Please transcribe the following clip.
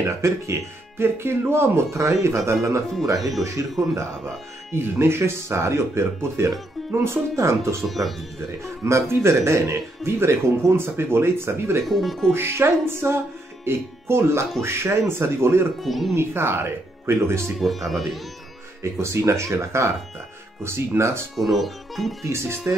Perché? Perché l'uomo traeva dalla natura che lo circondava il necessario per poter non soltanto sopravvivere, ma vivere bene, vivere con consapevolezza, vivere con coscienza e con la coscienza di voler comunicare quello che si portava dentro. E così nasce la carta, così nascono tutti i sistemi.